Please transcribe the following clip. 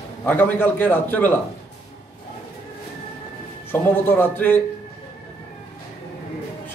আগামীকালকে রাত্রেবেলা, সম্ভবত রাত্রে।